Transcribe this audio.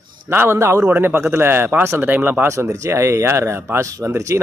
நான் வந்து அவர் உடனே பக்கத்தில் பாஸ், அந்த டைம்லாம் பாஸ் வந்துருச்சு. ஐ யார் பாஸ் வந்துருச்சு.